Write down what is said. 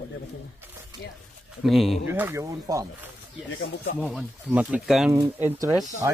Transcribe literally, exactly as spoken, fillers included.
Ni. You have your own farm. Matikan interest.